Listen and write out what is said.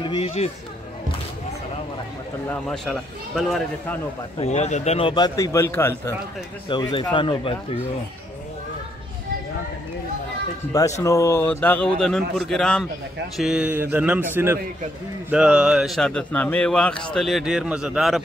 لویږي. السلام ورحمت الله، ماشاءالله. بل واره د تا نوبت. و د ده نوبت دی، بل کال ته د حذیفه نوبت دی. بس نو دغه و د نن پروګرام چې د نم صنف د شهادتنامې واخیستلې، ډېر مزدار.